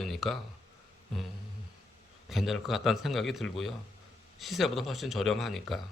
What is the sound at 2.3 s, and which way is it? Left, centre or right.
Speech, centre.